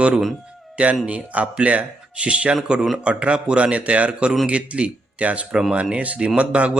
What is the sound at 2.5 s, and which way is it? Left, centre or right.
A man's voice, centre.